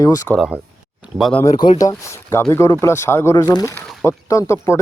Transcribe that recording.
Use করা হয়। বাদামের খোলটা গাভী গরু প্লাস ষাঁড় গরুর জন্য অত্যন্ত।